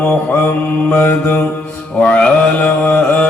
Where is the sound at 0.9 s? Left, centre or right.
Centre.